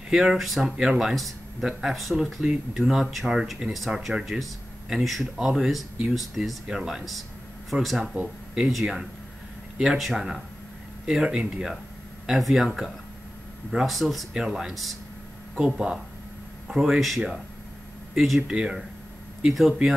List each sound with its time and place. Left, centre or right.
0.1 s speech: centre
8.0 s speech: right
8.5 s speech: centre
12.3 s speech: centre
18.1 s speech: centre